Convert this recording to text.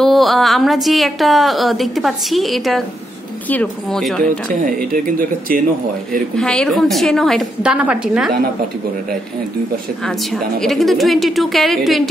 তো আমরা যে একটা দেখতে পাচ্ছি, এটা কি রকম ওজন? এটা হচ্ছে, হ্যাঁ, এটা কিন্তু একটা চেনও হয় এরকম। হ্যাঁ, এরকম চেনও হয়। এটা দানা পাটি না? দানা পাটি বলে, রাইট। হ্যাঁ, দুই পাশে। আচ্ছা, এটা কিন্তু 22 ক্যারেট।